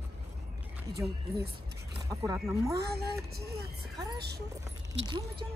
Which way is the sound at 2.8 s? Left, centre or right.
Right.